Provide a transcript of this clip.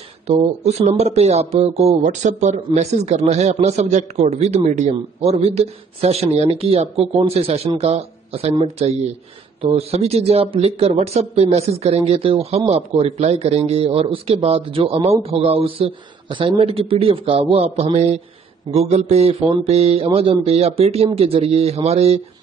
तो उस नंबर पे आपको व्हाट्सएप पर मैसेज करना है अपना subject code with medium और विद सेशन, यानी कि आपको कौन से सेशन का असाइनमेंट चाहिए। तो सभी चीजें आप लिखकर व्हाट्सएप पे मैसेज करेंगे तो हम आपको रिप्लाई करेंगे। और उसके बाद जो अमाउंट होगा उस असाइनमेंट की पीडीएफ का, वो आप हमें गूगल पे, फोन पे, अमेजोन पे या पेटीएम के जरिए हमारे।